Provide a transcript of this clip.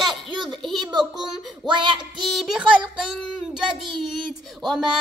يذهبكم ويأتي بخلق جديد وما.